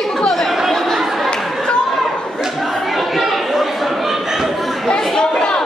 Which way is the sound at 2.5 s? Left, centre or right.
Centre.